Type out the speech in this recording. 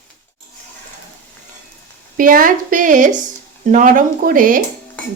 পেঁয়াজ বেশ নরম করে।